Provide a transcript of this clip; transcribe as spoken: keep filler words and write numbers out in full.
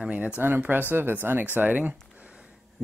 I mean, it's unimpressive, it's unexciting.